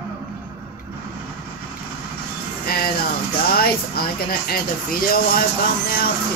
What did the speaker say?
And guys, I'm gonna end the video right about now.